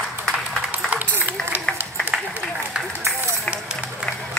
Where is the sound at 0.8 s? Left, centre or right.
Right.